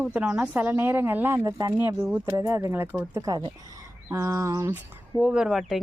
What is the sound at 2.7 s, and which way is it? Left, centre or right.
Speech, right.